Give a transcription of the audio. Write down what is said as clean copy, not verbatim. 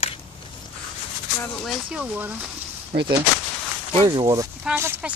Robert, where's your water? Right there. Where's your water? You promise not to press.